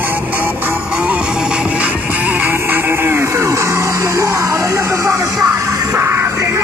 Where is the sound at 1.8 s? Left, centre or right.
Right.